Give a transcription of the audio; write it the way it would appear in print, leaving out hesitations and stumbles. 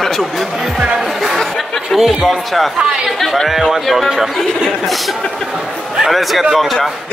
Ooh, Gong Cha. Parang I want Gong Cha. Let's get Gong Cha.